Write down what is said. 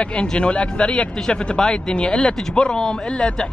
Engine. والاكثريه اكتشفت بهاي الدنيا الا تجبرهم الا.